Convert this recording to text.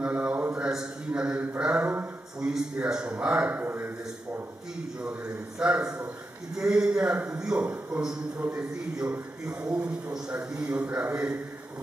A la otra esquina del prado fuiste a asomar por el desportillo del enzarzo y que ella acudió con su trotecillo y juntos allí otra vez.